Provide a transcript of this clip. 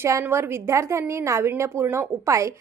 विषयांवर विद्यार्थ्यांनी नाविन्यपूर्ण उपाय.